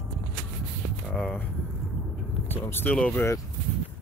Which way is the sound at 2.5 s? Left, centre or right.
Left.